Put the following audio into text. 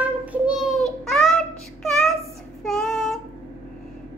Zamknij oczka swe.